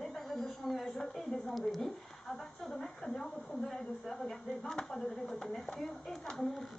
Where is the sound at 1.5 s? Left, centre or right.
Centre.